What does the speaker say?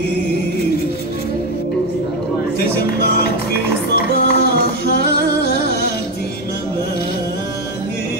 تجمعت في صباحاتي مباهي.